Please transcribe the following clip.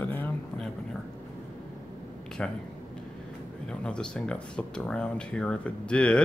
Down. What happened here? Okay. I don't know if this thing got flipped around here. If it did,